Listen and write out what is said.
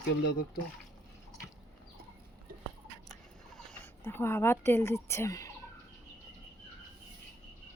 তেল দাও তো একটু। দেখো আবার তেল দিচ্ছে।